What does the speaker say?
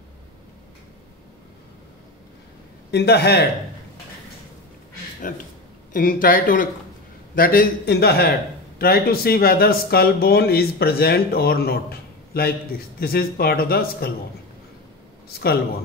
In the head, try to look, that is in the head, try to see whether skull bone is present or not, like this. This is part of the skull bone. Skull bone.